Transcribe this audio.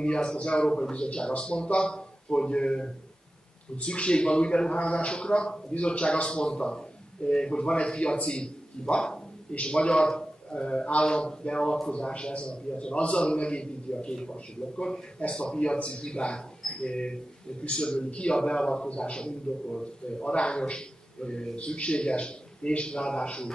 Miatt az Európai Bizottság azt mondta, hogy szükség van új beruházásokra. A bizottság azt mondta, hogy van egy piaci hiba, és a magyar állam beavatkozása ezen a piacon azzal, hogy megépíti a két Paksi blokkot, ezt a piaci hibát küszöböli ki, a beavatkozása indokolt, arányos, szükséges, és ráadásul.